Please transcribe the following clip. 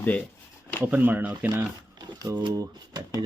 ಇದೆ, ಓಪನ್ ಮಾಡೋಣ, ಓಕೆನಾ? So package.